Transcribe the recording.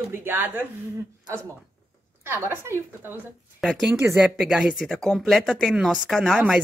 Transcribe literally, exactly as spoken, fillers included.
Obrigada. As mãos. Ah, agora saiu, porque eu tava usando. Pra quem quiser pegar a receita completa, tem no nosso canal, é mais